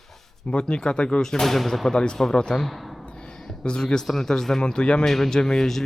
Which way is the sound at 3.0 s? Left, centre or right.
Left.